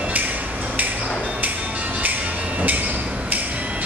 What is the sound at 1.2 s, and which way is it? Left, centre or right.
Music, right.